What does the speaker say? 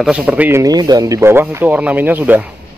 Atas seperti ini, dan di bawah itu ornamennya sudah